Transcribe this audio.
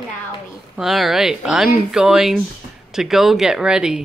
All right, I'm going to go get ready.